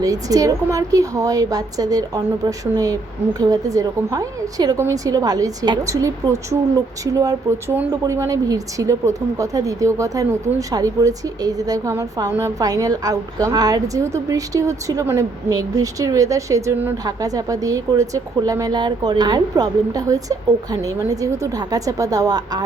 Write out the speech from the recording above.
যেরকম আর কি হয় বাচ্চাদের অন্নপ্রাশনে মুখে ভাতে যেরকম হয় সেরকমই ছিল, ভালোই ছিল। অ্যাকচুয়ালি প্রচুর লোক ছিল আর প্রচণ্ড পরিমাণে ভিড় ছিল, প্রথম কথা। দ্বিতীয় কথা, নতুন শাড়ি পরেছি, এই যে দেখো আমার ফাইনাল আউটকাম। আর যেহেতু বৃষ্টি হচ্ছিল, মানে মেঘ বৃষ্টির ওয়েদার, সেজন্য ঢাকা চাপা দিয়েই করেছে, খোলামেলা আর করে। আর প্রবলেমটা হয়েছে ওখানে, মানে যেহেতু ঢাকা চাপা দেওয়া আর